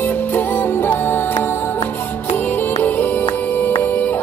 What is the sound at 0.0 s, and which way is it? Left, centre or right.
Music, left.